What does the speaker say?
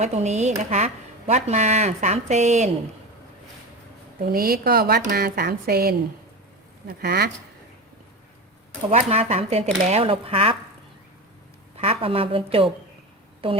ไว้ตรงนี้นะคะ วัดมา3เซน ตรงนี้ก็วัดมา3เซน นะคะ พอวัดมา3เซนเสร็จแล้วเราพับ เอามาบรรจบ ตรง